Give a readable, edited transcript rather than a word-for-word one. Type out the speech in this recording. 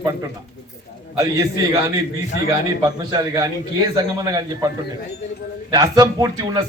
అంటున్నా. అది ఎస్సీ కానీ, బీసీ కానీ, పద్మశాలి కానీ, ఇంకే సంఘమన్నా కానీ చెప్పి అంటున్నాను. అసంపూర్తి ఉన్న.